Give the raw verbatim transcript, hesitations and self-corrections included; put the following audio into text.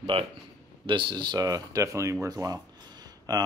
But this is uh, definitely worthwhile.